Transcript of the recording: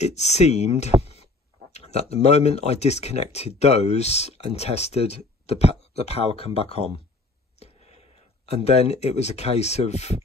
It seemed that the moment I disconnected those and tested, the power come back on. And then it was a case of